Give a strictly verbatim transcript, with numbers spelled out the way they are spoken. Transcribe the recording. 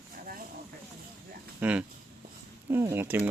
อืม อืมทีม